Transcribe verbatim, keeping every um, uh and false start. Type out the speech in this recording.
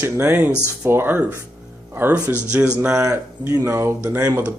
Names for Earth. Earth is just not, you know, the name of the